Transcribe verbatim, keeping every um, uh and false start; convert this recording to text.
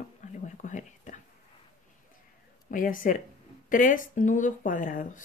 Vale, voy a coger esta. Voy a hacer tres nudos cuadrados.